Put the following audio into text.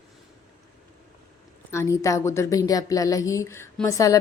आणि त्या अगोदर भेंडी आपल्याला ही मसाला.